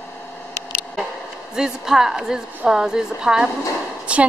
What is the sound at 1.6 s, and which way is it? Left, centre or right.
A woman's voice, centre.